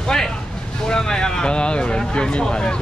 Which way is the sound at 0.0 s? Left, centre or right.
Centre.